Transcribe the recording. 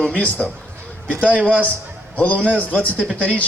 Міста. Вітаю вас, головне, з 25-річчям.